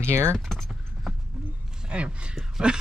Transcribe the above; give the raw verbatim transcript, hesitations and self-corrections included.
Here. Anyway.